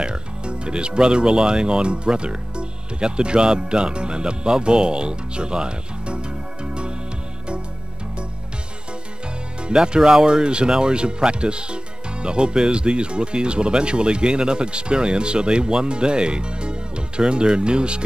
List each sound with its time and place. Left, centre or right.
0.0 s speech: right
9.7 s speech: right